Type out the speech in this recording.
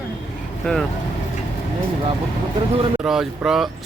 ہاں۔ Rajpura.